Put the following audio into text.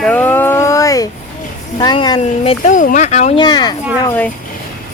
โดย ทางอันเมตู้มาเอาหญ้าพี่น้องเอ้ย.